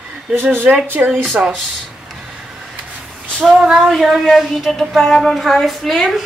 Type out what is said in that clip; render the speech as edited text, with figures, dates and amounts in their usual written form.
This is red chili sauce. So now here we have heated the pan on high flame.